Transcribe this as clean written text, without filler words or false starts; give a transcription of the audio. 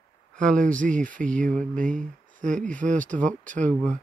Hallows Eve for you and me, 31st of October.